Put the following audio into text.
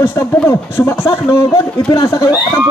Tampugaw, sumaksak, no good. Ipinasa kay.